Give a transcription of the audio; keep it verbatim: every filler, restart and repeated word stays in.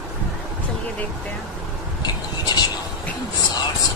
चलिए देखते हैं।